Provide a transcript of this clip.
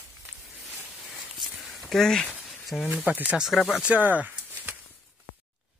Oke, jangan lupa di subscribe aja.